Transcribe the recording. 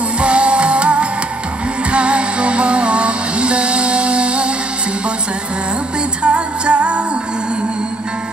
บ่ คำทางก็บอกกันเด้อสิบ่เสอไปทางเจ้าอีก